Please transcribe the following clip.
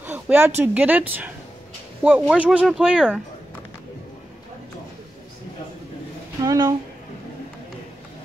We have to get it. Where's our player? I don't know.